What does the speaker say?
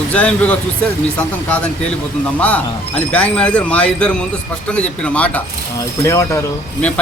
ఉజ్జాయింపుగా చూస్తే మీ సంతకం కాదని తేలిపోతుందమ్మా అని బ్యాంక్ మేనేజర్ మా ఇద్దరు ముందు స్పష్టంగా చెప్పిన మాట. ఇప్పుడు ఏమంటారు? మేము.